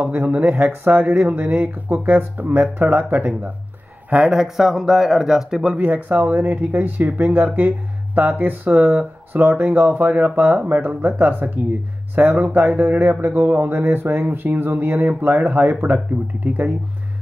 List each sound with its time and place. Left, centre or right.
0.0 s speech: right
4.2 s speech: centre
5.8 s speech: right
10.0 s speech: right